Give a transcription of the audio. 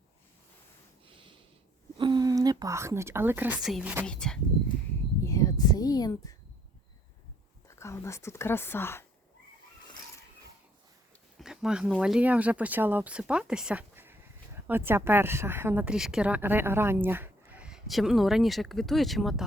Не пахнуть, але красиві, дивіться. І гіацинт. Така у нас тут краса. Магнолія вже почала обсипатися. Оця перша, вона трішки рання. Чим, ну, раніше квітує, чим ота.